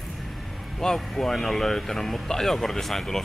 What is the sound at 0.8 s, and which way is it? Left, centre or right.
Speech, centre.